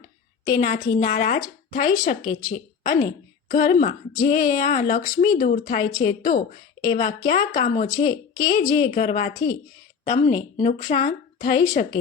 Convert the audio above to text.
તેનાથી નારાજ થઈ શકે છે અને ઘરમાં જે આ લક્ષ્મી દૂર થાય છે, તો એવા કયા કામો છે કે જે કરવાથી તમને નુકસાન થઈ શકે.